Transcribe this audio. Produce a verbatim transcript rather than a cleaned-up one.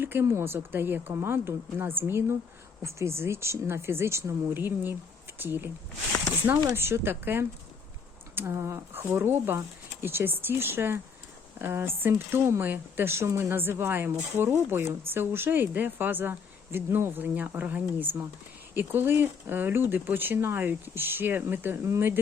Тільки мозок дає команду на зміну у фізич... на фізичному рівні в тілі. Знала, що таке хвороба, і частіше симптоми, те, що ми називаємо хворобою, це вже йде фаза відновлення організму. І коли люди починають ще